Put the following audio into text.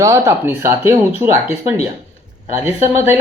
ગુજરાત, આપની સાથે હું છું રાકેશ પંડ્યા. રાજસ્થાનમાં થયેલા.